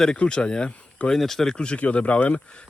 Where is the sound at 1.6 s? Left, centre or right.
Left.